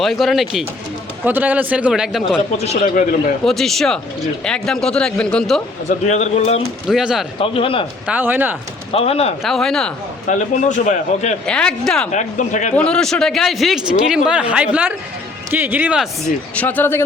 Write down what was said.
ভয় করে নাকি? কত টাকা সেল করবেন একদম কর? আচ্ছা, 2500 টাকা করে দিলাম ভাইয়া। 2500? জি। একদম কত রাখবেন কোন তো? আচ্ছা, 2000 করলাম। 2000? তাও কি হয় না? তাও হয় না। তাও হয় না? তাও হয় না। তাহলে 1500 ভাইয়া, ওকে। একদম। একদম ঠেকাই দিলাম। 1500 টাকায় ফিক্সড ক্রিম বার হাইফ্লার কি গিরিবাস। জি। সচরাচর।